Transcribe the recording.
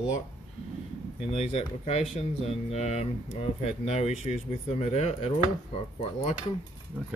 A lot in these applications, and I've had no issues with them at all. I quite like them. Okay.